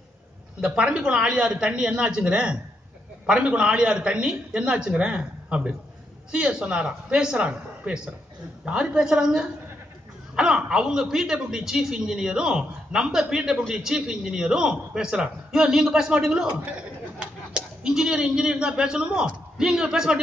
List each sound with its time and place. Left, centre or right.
0.6 s a man's voice: centre